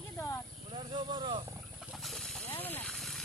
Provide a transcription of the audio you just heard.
কি দর? ওনার বড়। হ্যাঁ।